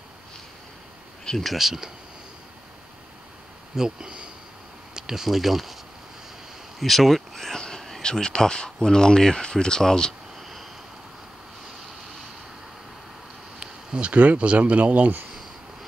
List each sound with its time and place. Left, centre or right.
1.2 s a sound: centre
1.5 s speech: centre
3.7 s speech: centre
6.8 s a sound: centre
8.0 s speech: centre
10.4 s vehicle: centre
13.6 s speech: right